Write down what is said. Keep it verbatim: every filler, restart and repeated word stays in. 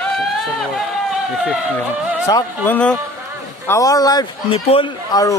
উৎসৱৰ বিশেষ চাওক বন্ধু, আৱাৰ লাইফ নিপল আৰু।